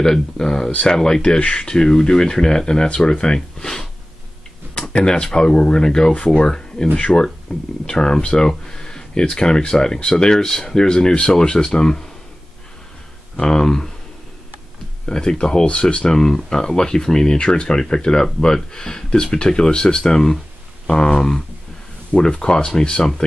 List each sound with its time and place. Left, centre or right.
0.0 s speech: centre
5.0 s speech: left
6.1 s speech: left
13.4 s speech: centre
15.0 s speech: left
16.1 s speech: centre